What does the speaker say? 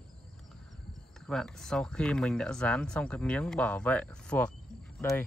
Các bạn, sau khi mình đã dán xong cái miếng bảo vệ phuộc đây.